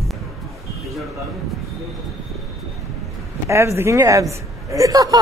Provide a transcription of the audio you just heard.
Abs दिखेंगे, abs.